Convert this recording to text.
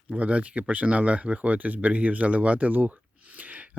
Вода тільки починала виходити з берегів, заливати луг.